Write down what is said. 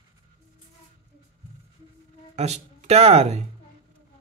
Star.